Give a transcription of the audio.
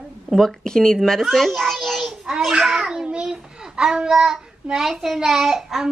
What, he needs medicine? Yeah, he needs medicine that.